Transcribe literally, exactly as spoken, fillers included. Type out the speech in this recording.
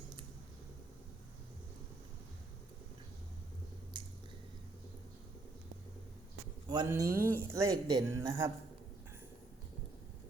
วันนี้เลขเด่นนะครับ